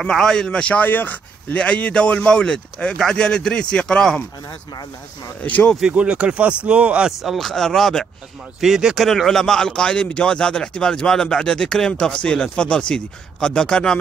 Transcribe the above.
معاي المشايخ اللي أيدوا المولد، قاعد يا الإدريسي يقراهم. أنا هسمع. شوف يقول لك الفصل الرابع في ذكر العلماء القائلين بجواز هذا الاحتفال اجمالا بعد ذكرهم تفصيلا. تفضل سيدي. قد ذكرنا.